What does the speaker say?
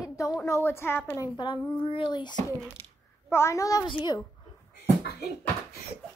Don't know what's happening, but I'm really scared. Bro, I know that was you.